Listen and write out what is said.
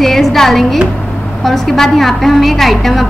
Sales डालेंगे और उसके बाद यहाँ पे हम एक आइटम।